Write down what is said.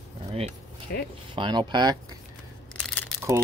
All right. Okay. Final pack.